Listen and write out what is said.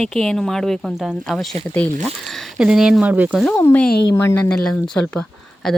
ಅದಕ್ಕೆ ಏನು ಮಾಡಬೇಕು ಅಂತ ಅವಶ್ಯಕತೆ ಇಲ್ಲ. ಇದನ್ನೇನು ಮಾಡಬೇಕು ಅಂದರೆ, ಒಮ್ಮೆ ಈ ಮಣ್ಣನ್ನೆಲ್ಲ ಒಂದು ಸ್ವಲ್ಪ.